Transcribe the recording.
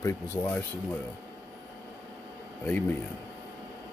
People's lives as well. Amen.